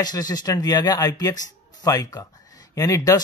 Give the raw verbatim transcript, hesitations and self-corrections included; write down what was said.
Resistant दिया गया I P x five का, यानी डस्ट।